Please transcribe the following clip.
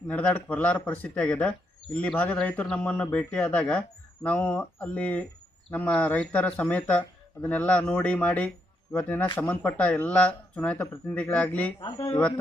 ನಡೆದಾಡಕ್ಕೆ ಬರಲಾರ ಪರಿಸ್ಥಿತಿ ಆಗಿದೆ. ಇಲ್ಲಿ ಭಾಗದ ರೈತರು ನಮ್ಮನ್ನು ಭೇಟಿಯಾದಾಗ ನಾವು ಅಲ್ಲಿ ನಮ್ಮ ರೈತರ ಸಮೇತ ಅದನ್ನೆಲ್ಲ ನೋಡಿ ಮಾಡಿ ಇವತ್ತಿನ ಸಂಬಂಧಪಟ್ಟ ಎಲ್ಲ ಚುನಾಯಿತ ಪ್ರತಿನಿಧಿಗಳಾಗಲಿ ಇವತ್ತು.